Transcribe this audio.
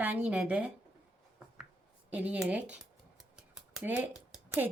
Ben yine de eleyerek ve